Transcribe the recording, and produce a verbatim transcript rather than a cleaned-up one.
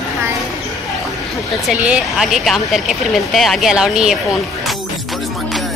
तो चलिए आगे काम करके फिर मिलते हैं, आगे अलाउ नहीं है फ़ोन।